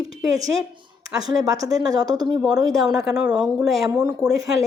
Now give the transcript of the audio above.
পেয়েছে। আসলে বাচ্চাদের না যত তুমি বড়ই দাও না কেন, রঙগুলো এমন করে ফেলে।